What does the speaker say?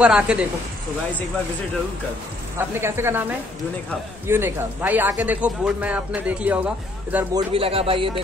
बार आके देखो। तो गाइस एक बार विजिट जरूर करना। अपने कैफे का नाम है unique hub. Unique hub. भाई आके देखो, बोर्ड में आपने देख लिया होगा, इधर बोर्ड भी लगा भाई, ये।